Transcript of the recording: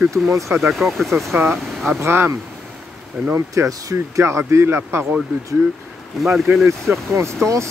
Que tout le monde sera d'accord que ce sera Abraham, un homme qui a su garder la parole de Dieu malgré les circonstances.